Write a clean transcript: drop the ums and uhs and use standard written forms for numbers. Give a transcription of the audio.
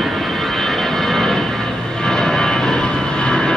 (no speech)